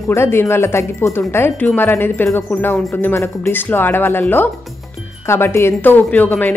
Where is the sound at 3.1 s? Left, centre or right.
Left.